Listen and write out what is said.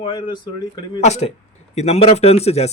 Wire ಸುರುಳಿ ಕಡಿಮೆ. ಅಷ್ಟೇ. ಈ number of turns ಜಾಸ್ತಿ.